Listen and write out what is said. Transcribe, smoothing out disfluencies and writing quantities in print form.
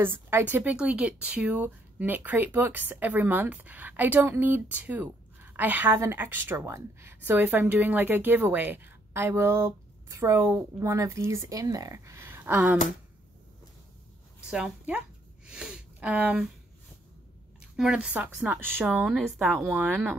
I typically get 2 KnitCrate books every month. I don't need 2. I have an extra one. So if I'm doing like a giveaway, I will throw one of these in there. So yeah. One of the socks not shown is that one.